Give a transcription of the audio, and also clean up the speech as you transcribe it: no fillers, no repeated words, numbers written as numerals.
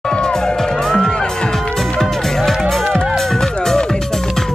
3.5 grams. So it's like a